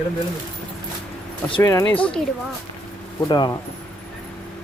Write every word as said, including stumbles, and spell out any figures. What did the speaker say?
அஸ்வின், அனீஸ். கூட்டிடுவா. கூட்ட வேணாம்.